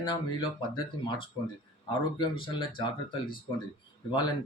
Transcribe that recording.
మీలో పద్ధతి మార్చుకోండి. ఆరోగ్యం విషయంలో జాగ్రత్తలు తీసుకోండి. ఇవాళ.